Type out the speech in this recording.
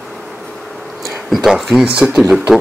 انتوا عارفين الست اللي.